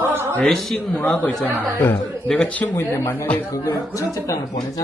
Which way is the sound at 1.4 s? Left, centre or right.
Right.